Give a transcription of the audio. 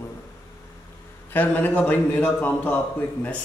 खैर मैंने कहा भाई मेरा काम था आपको एक मैसेज।